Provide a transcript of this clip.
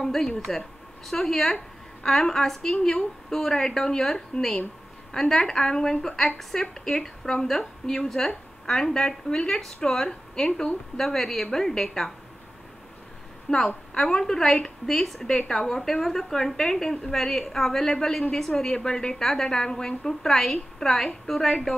The user. So here I am asking you to write down your name, and that I am going to accept it from the user, and that will get stored into the variable data. Now I want to write this data, whatever the content in very available in this variable data, that I am going to try to write down.